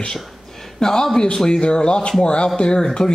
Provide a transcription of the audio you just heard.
Now obviously there are lots more out there, including